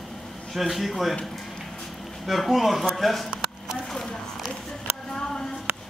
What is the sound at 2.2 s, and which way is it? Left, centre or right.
A man's voice, centre.